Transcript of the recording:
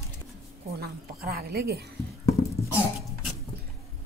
कोन आम पकड़ा गेलै गे।